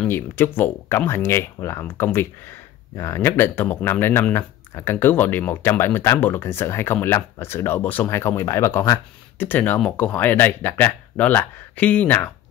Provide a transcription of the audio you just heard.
Nhiệm chức vụ, cấm hành nghề, làm công việc nhất định từ 1 năm đến 5 năm, căn cứ vào điều 178 Bộ luật hình sự 2015 và sửa đổi bổ sung 2017 bà con ha. Tiếp theo nữa, một câu hỏi ở đây đặt ra đó là khi nào